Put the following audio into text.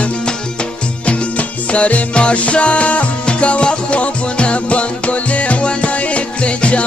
سر ماښام کوه خوبونه بنګولې ونه یې کړې.